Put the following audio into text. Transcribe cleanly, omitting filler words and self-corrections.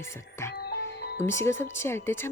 있었다. 음식을 섭취할 때.